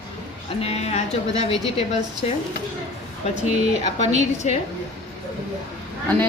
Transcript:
અને આ જો બધા વેજીટેબલ્સ છે, પછી આ પનીર છે અને.